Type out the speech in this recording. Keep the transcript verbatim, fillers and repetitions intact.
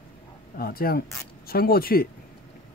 啊，这样穿过去。